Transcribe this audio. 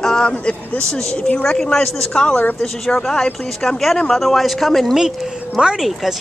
If you recognize this collar, if this is your guy, please come get him. Otherwise, come and meet Marty, because